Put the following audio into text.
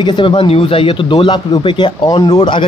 तरीके से मेरे पास न्यूज़ आई है तो 2 लाख रुपए के ऑन रोड अगर।